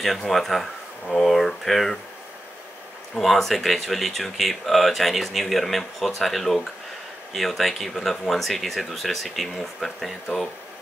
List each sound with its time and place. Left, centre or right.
0.0 s speech: centre
1.0 s speech: centre
3.2 s speech: centre